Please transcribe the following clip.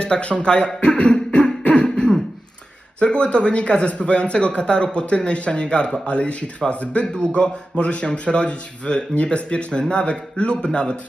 Tak chrząkają. Z reguły to wynika ze spływającego kataru po tylnej ścianie gardła, ale jeśli trwa zbyt długo, może się przerodzić w niebezpieczny nawyk lub nawet